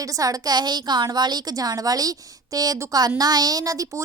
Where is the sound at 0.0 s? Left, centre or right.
Right.